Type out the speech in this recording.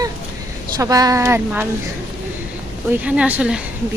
সবার মাল ওইখানে আসলে।